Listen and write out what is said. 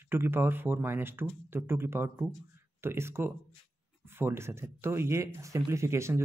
2 की power 4 minus 2, तो 2 की पावर 2, तो इसको 4 लिख सकते हैं। तो ये सिंप्लीफिकेशन जो।